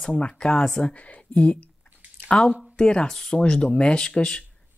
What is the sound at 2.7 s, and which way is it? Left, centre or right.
Speech, centre.